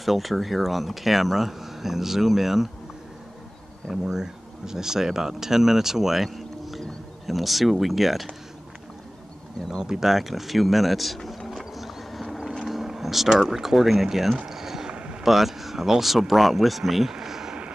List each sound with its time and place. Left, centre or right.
0.0 s speech: centre
3.9 s speech: centre
9.7 s speech: centre
11.2 s a sound: centre
12.6 s speech: centre
14.5 s a sound: centre
14.9 s a sound: right
15.2 s speech: centre
17.1 s vehicle: centre